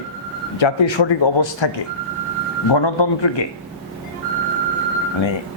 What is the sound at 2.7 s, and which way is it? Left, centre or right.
Speech, left.